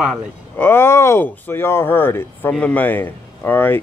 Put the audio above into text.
Oh, so you all heard it from the man. All right.